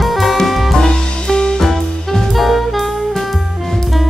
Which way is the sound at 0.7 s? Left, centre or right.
Centre.